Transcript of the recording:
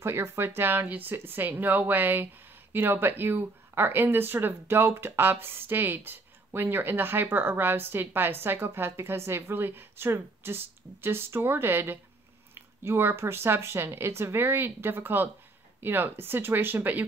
Put your foot down, you'd say no way, you know, but you are in this sort of doped up state when you're in the hyperaroused state by a psychopath, because they've really sort of just distorted your perception. It's a very difficult, you know, situation, but you